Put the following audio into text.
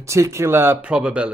Particular probability.